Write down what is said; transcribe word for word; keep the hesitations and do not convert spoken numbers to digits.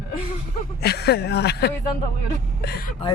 O yüzden dalıyorum. Ay.